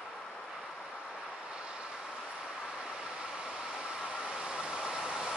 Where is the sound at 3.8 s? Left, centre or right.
Centre.